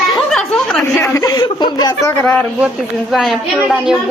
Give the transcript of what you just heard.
ફુગા છોકરા હાર ગોતી છે, અહીંયા ફૂલડા ને એવું.